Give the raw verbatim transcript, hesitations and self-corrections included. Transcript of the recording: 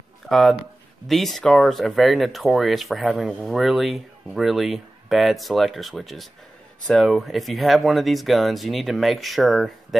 Uh, these SCARs are very notorious for having really, really bad selector switches. So if you have one of these guns, you need to make sure that